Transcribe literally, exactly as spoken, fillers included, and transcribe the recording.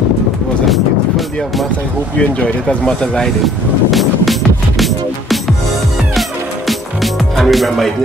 It was a beautiful day of Mas. I hope you enjoyed it as much as I did. And remember, even